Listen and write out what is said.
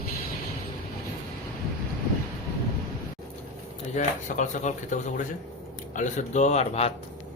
এই যে সকাল সকাল খেতে বসে পড়েছে, আলু সেদ্ধ আর ভাত।